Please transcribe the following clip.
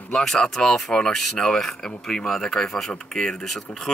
Langs de A12, gewoon langs de snelweg. Helemaal prima, daar kan je vast wel parkeren, dus dat komt goed.